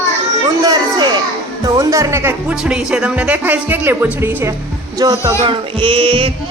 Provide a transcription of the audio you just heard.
ઉંદર છે. તો ઉંદરને કંઈક પૂંછડી છે, તમને દેખાય છે? કેટલી પૂંછડી છે? જો તો ગણું, એક.